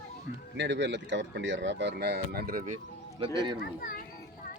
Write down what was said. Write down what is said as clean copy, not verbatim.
பின்னாடி போய் எல்லாத்தையும் கவர் பண்ணிடுறா பாரு. நன்றி எல்லாம் தெரியணுமில்ல.